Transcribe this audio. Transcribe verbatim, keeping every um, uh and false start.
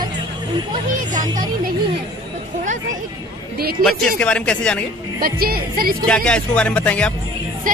उनको ही ये जानकारी नहीं है, तो थोड़ा सा एक देखने बच्चे इसके बारे में कैसे जानेंगे? बच्चे सर इसको क्या क्या इसके बारे में बताएंगे आप? सर।